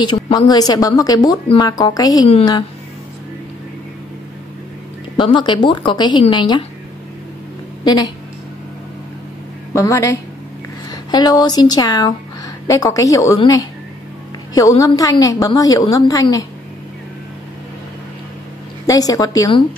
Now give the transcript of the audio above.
Thì mọi người sẽ bấm vào cái bút mà có cái hình, bấm vào cái bút có cái hình này nhá. Đây này. Bấm vào đây. Hello, xin chào. Đây có cái hiệu ứng này. Hiệu ứng âm thanh này, bấm vào hiệu ứng âm thanh này. Đây sẽ có tiếng.